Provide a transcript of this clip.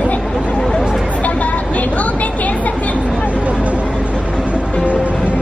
スカパー MO で検索。